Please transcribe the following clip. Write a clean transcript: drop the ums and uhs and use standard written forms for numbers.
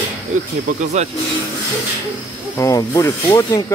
Их не показать. Вот, будет плотненько.